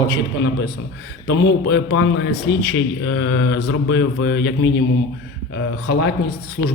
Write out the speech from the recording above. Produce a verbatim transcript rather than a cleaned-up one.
Чітко написано. Тому е, пан слідчий е, зробив е, як мінімум е, халатність службову.